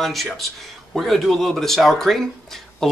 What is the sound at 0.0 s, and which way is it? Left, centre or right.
Speech, centre.